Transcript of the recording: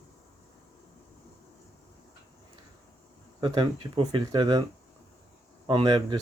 Zaten pipo filtreden anlayabilirsiniz.